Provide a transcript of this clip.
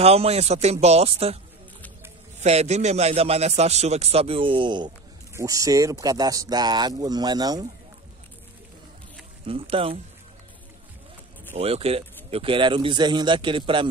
Amanhã só tem bosta. Fede mesmo, ainda mais nessa chuva que sobe o cheiro por causa da água, não é não? Então. Ou eu queria era um bezerrinho daquele pra mim.